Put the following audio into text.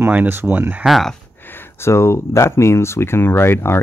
minus 1/2. So that means we can write our